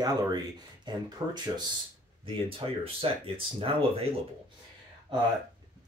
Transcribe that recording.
Gallery and purchase the entire set. It's now available.